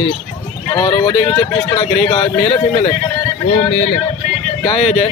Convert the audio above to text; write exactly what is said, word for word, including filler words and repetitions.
और वो देख नीचे पीस पड़ा ग्रे का, मेल है फीमेल है? वो मेल है। क्या एज है?